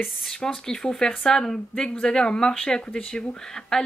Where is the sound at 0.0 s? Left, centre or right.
Centre.